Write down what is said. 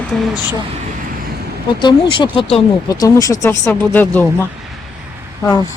Тому що це все буде вдома. А.